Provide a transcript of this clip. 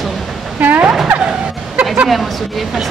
I think I must be first.